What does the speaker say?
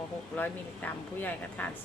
600 มิลลิกรัม ผู้ใหญ่ก็ทาน